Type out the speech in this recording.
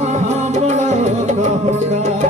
बड़ा औखा होंदा।